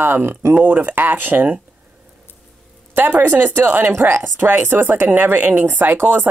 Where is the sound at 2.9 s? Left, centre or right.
Right.